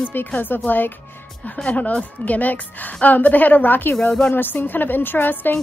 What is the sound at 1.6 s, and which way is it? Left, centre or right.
A woman's voice, left.